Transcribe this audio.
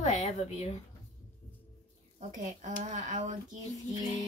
Do I ever be? Okay, I will give you.